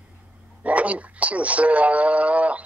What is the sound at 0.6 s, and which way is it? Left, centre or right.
Speech, right.